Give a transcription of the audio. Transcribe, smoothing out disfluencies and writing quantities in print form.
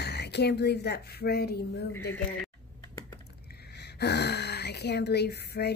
I can't believe that Freddy moved again. I can't believe Freddy.